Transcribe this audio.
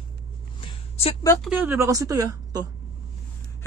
Seat belt tuh dia di belakang situ ya, tuh.